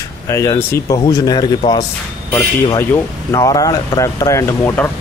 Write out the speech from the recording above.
Agency Pahuj नहर के पास पड़ती है भाइयों, नारायण tractor and motor.